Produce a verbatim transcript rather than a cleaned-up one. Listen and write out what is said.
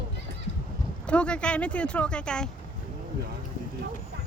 Throw ไกลๆไม่ถือ throw ไกลๆ Yeah, I already did.